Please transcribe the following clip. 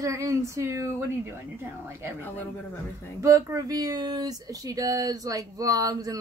Are into, what do you do on your channel? Like everything. A little bit of everything. Book reviews. She does like vlogs and